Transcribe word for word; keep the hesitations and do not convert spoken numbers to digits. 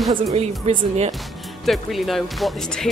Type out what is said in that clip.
Hasn't really risen yet. Don't really know what this day